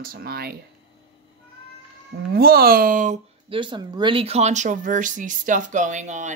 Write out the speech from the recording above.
To my... Whoa! There's some really controversy stuff going on.